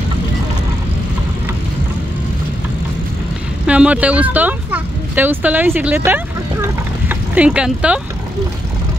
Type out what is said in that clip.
Mi amor, ¿te gustó? ¿Te gustó la bicicleta? ¿Te encantó?